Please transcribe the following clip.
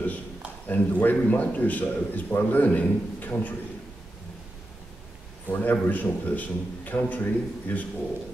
And the way we might do so is by learning country. For an Aboriginal person, country is all.